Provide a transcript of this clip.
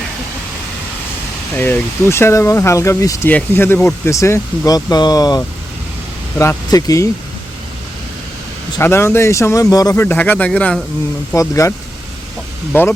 তুষার এবং হালকা বৃষ্টি একই সাথে পড়তেছে গত রাত থেকেই। সাধারণত এই সময় বরফে ঢাকা থাকে পথঘাট, বরফ।